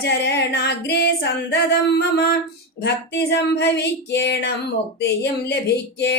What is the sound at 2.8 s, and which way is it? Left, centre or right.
Speech, left.